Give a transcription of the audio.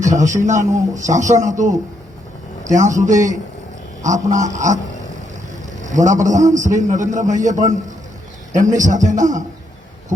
હસીનાનું શાસન હતું ત્યાં સુધી આપણા આ વડાપ્રધાન શ્રી નરેન્દ્રભાઈએ પણ એમની સાથેના.